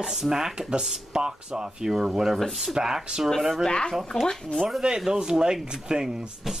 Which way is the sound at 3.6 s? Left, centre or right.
Left.